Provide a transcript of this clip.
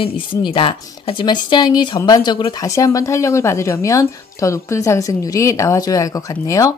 있습니다. 하지만 시장이 전반적으로 다시 한번 탄력을 받으려면 더 높은 상승률이 나와줘야 할 것 같네요.